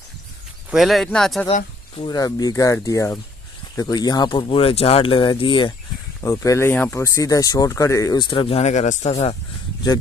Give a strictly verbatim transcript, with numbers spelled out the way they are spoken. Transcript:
पहले इतना अच्छा था, पूरा बिगाड़ दिया। अब देखो यहाँ पर पूरा झाड़ लगा दिए, और पहले यहाँ पर सीधा शॉर्टकट उस तरफ जाने का रास्ता था जो।